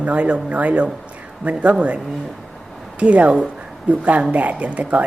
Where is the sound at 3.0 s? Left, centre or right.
Right.